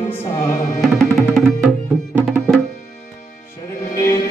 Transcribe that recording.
साधिके। शरण्ये।